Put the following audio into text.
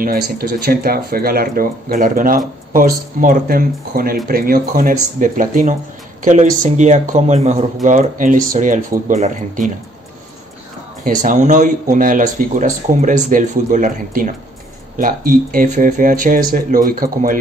1980 fue galardonado post-mortem con el premio Konex de Platino, que lo distinguía como el mejor jugador en la historia del fútbol argentino. Es aún hoy una de las figuras cumbres del fútbol argentino. La IFFHS lo ubica como el